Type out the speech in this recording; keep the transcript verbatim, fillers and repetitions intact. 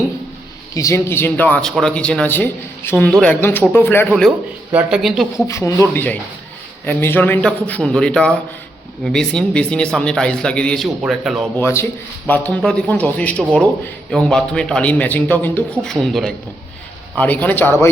Kitchen, কিচেনটাও আঁচ করা kitchen আছে, সুন্দর একদম। ছোট ফ্ল্যাট হলেও ফ্ল্যাটটা কিন্তু খুব সুন্দর ডিজাইন, মেজারমেন্টটা খুব সুন্দর। এটা বেসিন, বেসিনের সামনে টাইলস লাগিয়ে দিয়েছে, উপরে একটা লবও আছে। বাথরুমটাও দেখুন যথেষ্ট বড় এবং বাথরুমের টালির ম্যাচিংটাও কিন্তু খুব সুন্দর একদম। আর এখানে চার বাই।